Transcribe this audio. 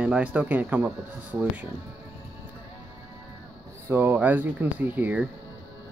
And I still can't come up with a solution. So as you can see here,